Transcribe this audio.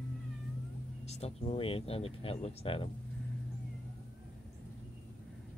He stops moving anytime the cat looks at him.